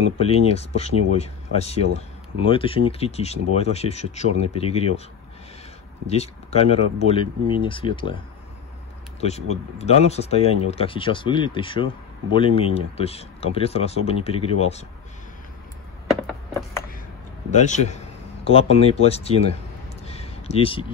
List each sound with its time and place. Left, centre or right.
0.2 s speech: centre
6.0 s speech: left
9.2 s speech: left
17.5 s a man's voice: left
20.1 s a sound: centre